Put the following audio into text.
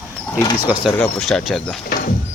Tea తీసుకొస్తారుగా, అప్పుడు start చేద్దాం.